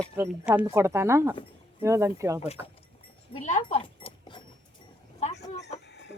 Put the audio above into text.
ತಂದು ಕೊಡ್ತಾನ, ಹೇಳ್ದಂಗೆ ಕೇಳ್ಬೇಕು. ಬಿಲ್ಲಪ್ಪ.